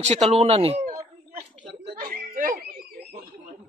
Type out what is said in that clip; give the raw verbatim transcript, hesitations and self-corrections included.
Nagsitalunan eh.